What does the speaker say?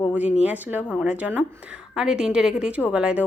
বাবুজি নিয়ে আসছিল ভাঙনের জন্য। আর এই তিনটে রেখে দিয়েছি, ও বেলায় দেবো।